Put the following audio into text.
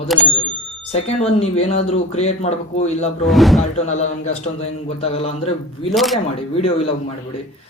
ಮೊದಲನೇದಾಗಿ. Second one, ನೀವೇನಾದರೂ create ಮಾಡಬೇಕು, ಇಲ್ಲ ಬ್ರೋ ಕಾರ್ಟೂನ್ ಎಲ್ಲ ನನಗೆ ಅಷ್ಟೊಂದು ಏನು ಗೊತ್ತಾಗಲ್ಲ ಅಂದರೆ ವಿಲಾಗೇ ಮಾಡಿ, ವೀಡಿಯೋ ವಿಲಾಗ್ ಮಾಡಿಬಿಡಿ.